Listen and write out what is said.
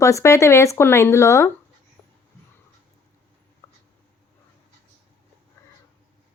పసుపు అయితే వేసుకున్నా ఇందులో.